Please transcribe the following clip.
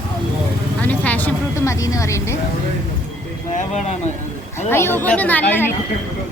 അവന് fashion fruit മതി എന്ന് പറയുന്നുണ്ട്. അയ്യോ, പൊന്നു, നല്ലതല്ല.